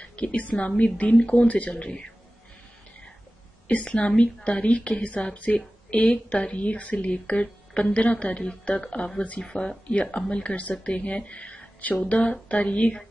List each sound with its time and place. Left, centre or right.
0.0 s a woman's voice: left
1.7 s speech: left
3.6 s a woman's voice: left